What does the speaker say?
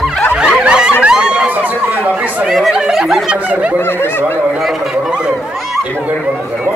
Bien, ahora sí los invitamos al centro de la pista que bailen, diviértanse, recuerden que se vale bailar hombre con hombre y mujer con mujer.